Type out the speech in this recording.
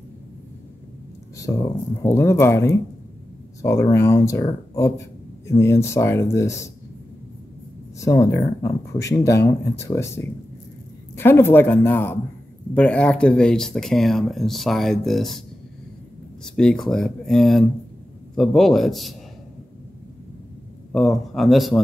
So I'm holding the body, so all the rounds are up in the inside of this cylinder. I'm pushing down and twisting, kind of like a knob, but it activates the cam inside this SpeedClip. And the bullets, well, on this one,